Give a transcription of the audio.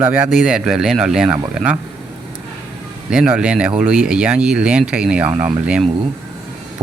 လာပြားသေးတဲ့အတွက်လင်းတော့လင်းတာပေါ့ဗျာနော်လင်းတော့လင်းတယ်ဟိုလိုကြီးအရန်ကြီးလင်းထိန်နေအောင်တော့မလင်းဘူး။